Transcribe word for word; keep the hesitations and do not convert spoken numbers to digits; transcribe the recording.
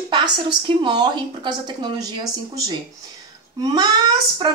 Pássaros que morrem por causa da tecnologia cinco G. Mas, para